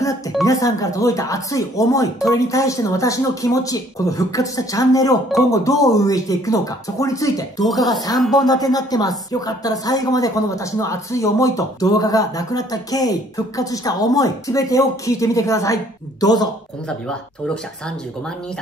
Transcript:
なって皆さんから届いた熱い思い、それに対しての私の気持ち、この復活したチャンネルを今後どう運営していくのか、そこについて動画が3本立てになってます。よかったら最後までこの私の熱い思いと動画がなくなった経緯、復活した思い、すべてを聞いてみてください。どうぞ。この度は登録者35万人。